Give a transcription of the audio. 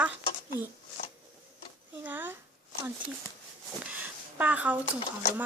นี่ นี่นะ ตอนที่ ป้าเขาส่งของเร็วมาก